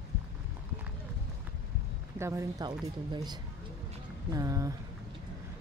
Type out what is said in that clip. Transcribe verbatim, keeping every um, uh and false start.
Dami rin tao dito, guys, na.